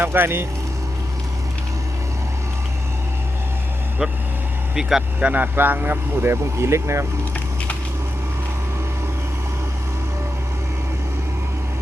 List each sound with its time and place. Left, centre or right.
0.0 s speech: right
4.7 s speech: centre
5.2 s speech: right